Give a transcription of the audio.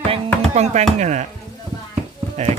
แป้งปังแป้งกันนะ